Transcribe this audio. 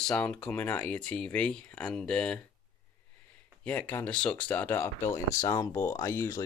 Sound coming out of your TV, and yeah, it kind of sucks that I don't have built-in sound, but I usually